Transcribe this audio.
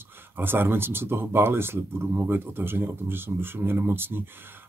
Ale zároveň jsem se toho bál, jestli budu mluvit otevřeně o tom, že jsem duševně nemocný.